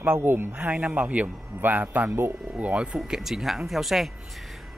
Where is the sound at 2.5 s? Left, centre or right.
Right.